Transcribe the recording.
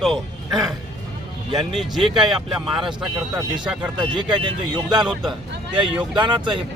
तो यांनी जे काही आपल्या महाराष्ट्राकरता, देशाकरता जे काही त्यांचं योगदान होतं, त्या योगदानाचं हे.